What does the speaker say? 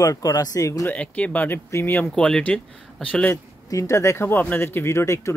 Work করা আছে। এগুলো একেবারে প্রিমিয়াম কোয়ালিটির। আসলে তিনটা দেখাবো আপনাদেরকে, ভিডিওটা একটু।